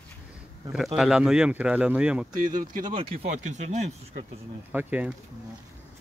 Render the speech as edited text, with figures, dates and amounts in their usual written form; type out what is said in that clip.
Ir ale nuimk, ir ale nuimk. Tai kai dabar, kai fotkinsiu ir nuimsiu iš karto, žinai. Ok. Nu.